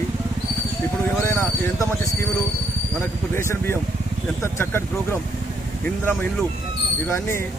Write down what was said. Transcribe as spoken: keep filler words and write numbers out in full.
ఇప్పుడు ఎవరైనా ఎంత మంచి స్కీములు మనకు ఇప్పుడు రేషన్ బియ్యం ఎంత చక్కటి ప్రోగ్రాం, ఇందిరమ్మ ఇల్లు, ఇవన్నీ.